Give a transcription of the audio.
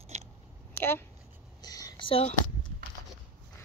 Okay. So.